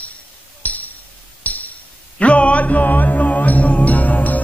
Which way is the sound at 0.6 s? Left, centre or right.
Left.